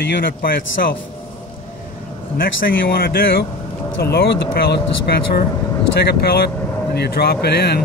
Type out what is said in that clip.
The unit by itself. The next thing you want to do to load the pellet dispenser is take a pellet and you drop it in.